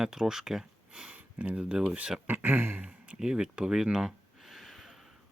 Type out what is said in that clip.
Трошки не додивився. І відповідно.